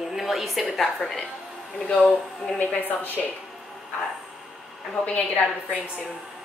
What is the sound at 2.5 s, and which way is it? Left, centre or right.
Speech, left.